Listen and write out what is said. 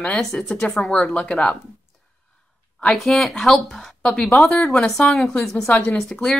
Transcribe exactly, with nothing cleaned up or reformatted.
Feminist. It's a different word, look it up. I can't help but be bothered when a song includes misogynistic lyrics.